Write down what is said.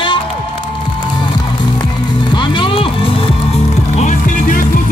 Kom nu! Roskilde.